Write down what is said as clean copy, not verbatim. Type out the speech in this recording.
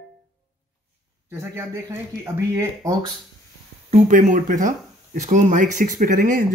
जैसा कि आप देख रहे हैं कि अभी ये ऑक्स 2 पे मोड पे था, इसको माइक 6 पे करेंगे।